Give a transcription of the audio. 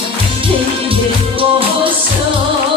헤매고서.